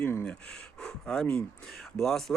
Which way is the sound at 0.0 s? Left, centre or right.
Left.